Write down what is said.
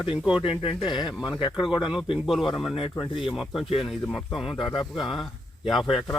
ఇంకొకటి ఏంటంటే మనకు ఎక్కడ కూడాను పింక్ బోల్వరం అనేటువంటిది మొత్తం చేయను. ఇది మొత్తం దాదాపుగా 50 ఎకరాలు.